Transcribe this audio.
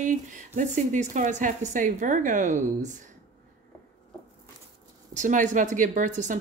Let's see what these cards have to say. Virgos. Somebody's about to give birth to something.